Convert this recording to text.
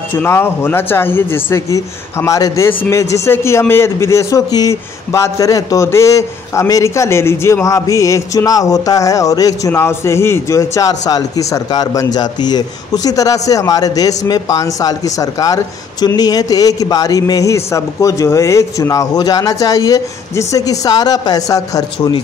चुनाव होना चाहिए, जिससे कि हमारे देश में, जिससे कि हम ये विदेशों की बात करें तो अमेरिका ले लीजिए, वहाँ भी एक चुनाव होता है और एक चुनाव से ही जो है 4 साल की सरकार बन जाती है। उसी तरह से हमारे देश में 5 साल की सरकार चुननी है तो एक ही बारी में ही सबको जो है एक चुनाव हो जाना चाहिए, जिससे कि सारा पैसा खर्च होनी।